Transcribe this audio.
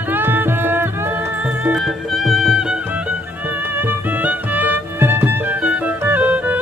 (no speech)